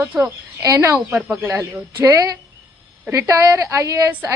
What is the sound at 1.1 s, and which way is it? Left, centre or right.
Speech, centre.